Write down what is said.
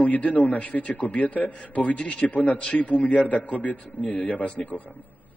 Jedyną na świecie kobietę, powiedzieliście ponad 3,5 miliarda kobiet, nie, ja was nie kocham.